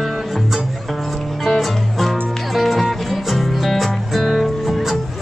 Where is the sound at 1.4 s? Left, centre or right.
Centre.